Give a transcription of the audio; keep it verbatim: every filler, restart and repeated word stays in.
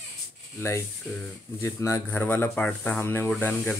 Like जितना घर वाला पार्ट था हमने वो डन कर।